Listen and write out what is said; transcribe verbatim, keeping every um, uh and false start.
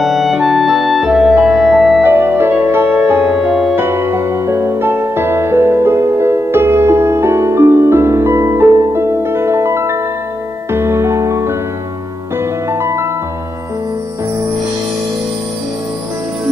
(no speech)